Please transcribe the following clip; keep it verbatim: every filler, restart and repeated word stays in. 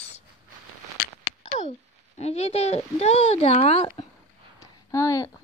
Oh, I didn't know that. I.